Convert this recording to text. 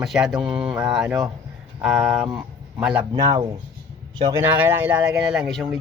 Masyadong malabnaw. So kinakailangan ilalagay na lang is yung